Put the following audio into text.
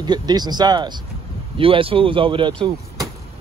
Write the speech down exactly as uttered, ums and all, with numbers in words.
Good, decent size. U S Foods over there too.